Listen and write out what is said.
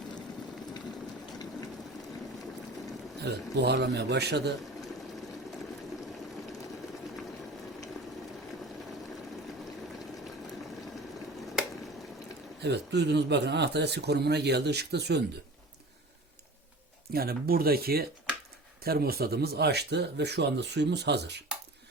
Evet, buharlamaya başladı. Evet, duydunuz, bakın anahtar eski konumuna geldi, ışık da söndü. Yani buradaki termostatımız açtı ve şu anda suyumuz hazır.